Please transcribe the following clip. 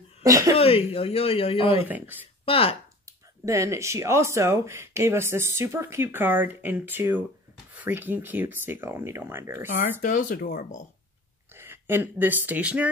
Oy, oy, oy, oy, all the things. But then she also gave us this super cute card and two freaking cute seagull needleminders. Aren't those adorable? And this stationery.